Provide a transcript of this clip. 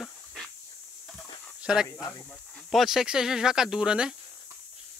Será que pode ser que seja jaca dura, né?